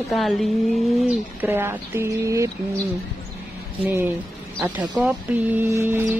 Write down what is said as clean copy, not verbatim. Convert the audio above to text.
Sekali kreatif. Nih, ada kopi.